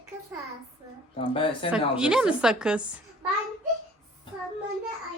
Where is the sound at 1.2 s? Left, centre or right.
Left.